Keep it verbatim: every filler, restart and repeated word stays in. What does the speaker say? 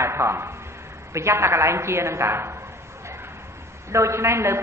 ផង ប្រយ័ត្នតែកន្លែងជានឹងតា។ ដូច្នេះនៅ